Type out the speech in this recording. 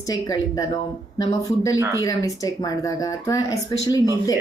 ಮಿಸ್ಟೇಕ್ಗಳಿಂದನೋ, ನಮ್ಮ ಫುಡ್ಡಲ್ಲಿ ತೀರಾ ಮಿಸ್ಟೇಕ್ ಮಾಡಿದಾಗ, ಅಥವಾ ಎಸ್ಪೆಷಲಿ ನಿದ್ದೆ.